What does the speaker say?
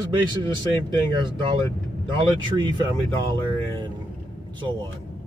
It's basically the same thing as Dollar Tree, Family Dollar, and so on.